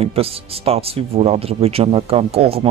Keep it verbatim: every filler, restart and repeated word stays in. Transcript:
Այնպես ստացվի, որ ադրբեջանական կողմը։